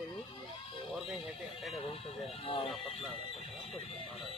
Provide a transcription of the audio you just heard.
और कहीं है कि अटे रूम तो जरा पतला पतला।